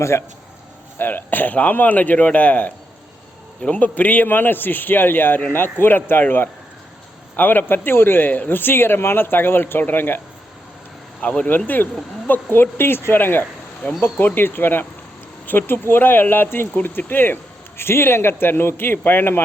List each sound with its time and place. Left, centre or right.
0.0 s speech: left
0.9 s a man's voice: left
11.2 s a man's voice: left